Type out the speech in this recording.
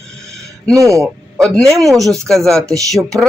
Ну, одне можу сказати, що